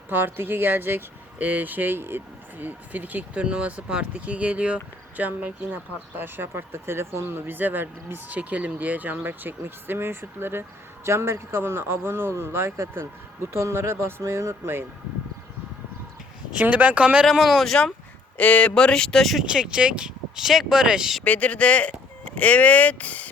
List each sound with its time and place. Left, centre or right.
0.1 s speech: right
16.5 s speech: centre
17.2 s speech: centre
18.3 s speech: centre
19.5 s speech: centre
21.2 s speech: left